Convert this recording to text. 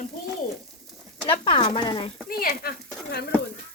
ผู้ แล้วป่ามาจากไหน นี่ไง อ่ะงานไม่รู้